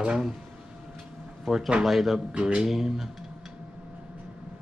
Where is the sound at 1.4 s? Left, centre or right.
Centre.